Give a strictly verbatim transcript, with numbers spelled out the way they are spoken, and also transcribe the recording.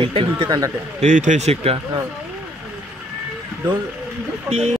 একটা দুইটা কান্দাতে। এই ঠেইছে একটা। হ্যাঁ। दो तीन।